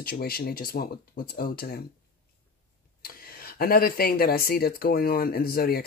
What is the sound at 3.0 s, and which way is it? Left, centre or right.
Speech, left.